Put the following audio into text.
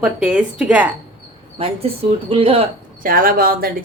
Super టేస్ట్గా మంచి సూటబుల్గా చాలా బాగుందండి.